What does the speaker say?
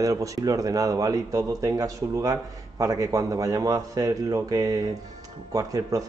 De lo posible ordenado, ¿vale? Y todo tenga su lugar para que cuando vayamos a hacer cualquier proceso.